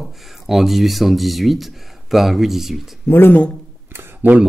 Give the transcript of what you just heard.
en 1818 par Louis XVIII. Mollement. Mollement.